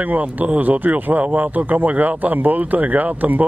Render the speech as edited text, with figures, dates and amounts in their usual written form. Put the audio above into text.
Want zodat uur water ook allemaal gaat en bult en gaat en bult.